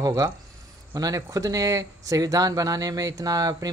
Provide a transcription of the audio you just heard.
होगा। उन्होंने खुद ने संविधान बनाने में इतना अपनी।